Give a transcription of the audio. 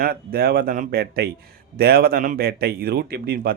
தேவதானம்பேட்டை. தேவதானம்பேட்டை இது ரூட் எப்படின்னு.